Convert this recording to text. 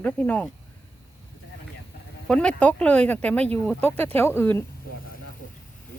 เด้อพี่น้อง ฝนไม่ตกเลยตั้งแต่มาอยู่ตกแต่แถวอื่น